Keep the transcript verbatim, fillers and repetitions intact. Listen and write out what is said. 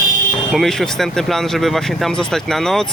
Bo mieliśmy wstępny plan, żeby właśnie tam zostać na noc.